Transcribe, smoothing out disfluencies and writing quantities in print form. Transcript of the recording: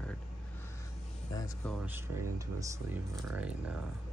That's going straight into a sleeve right now.